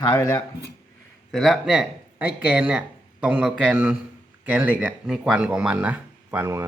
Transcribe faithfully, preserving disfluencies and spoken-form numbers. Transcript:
ท้ายไปแล้ว เสร็จแล้วเนี่ยไอ้แกนเนี่ยตรงกับแกนแกนเหล็กเนี่ยนี่ควันของมันนะควันของมัน